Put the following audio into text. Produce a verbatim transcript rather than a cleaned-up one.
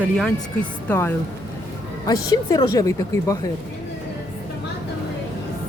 Італіянський стайл. А з чим це рожевий такий багет? З томатами.